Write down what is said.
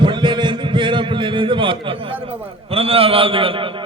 பிள்ளையிலேருந்து பேர பிள்ளையிலேருந்து பார்க்கணும். பிறந்த நாள் வாழ்த்துக்கள்.